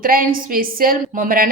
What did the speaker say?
Uttarayan special મમરાના.